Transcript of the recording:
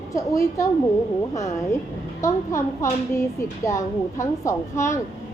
ชะอุ้ยเจ้าหมูหูหาย ต้องทำความดี10อย่างหูทั้งสองข้าง